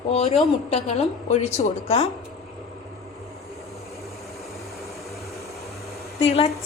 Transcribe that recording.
ഓരോ മുട്ടകളും ഒഴിച്ചു കൊടുക്കാം. തിളച്ച